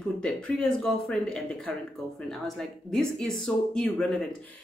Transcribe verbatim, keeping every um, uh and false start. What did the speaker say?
Put the previous girlfriend and the current girlfriend. I was like, this is so irrelevant.